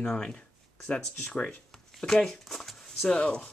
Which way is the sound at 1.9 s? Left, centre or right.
Centre.